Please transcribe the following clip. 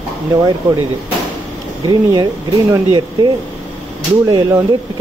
இந்த ஒயர் கோடு இது க்ரீன் வந்து எர்த்து, ப்ளூவில் எல்லோ வந்து.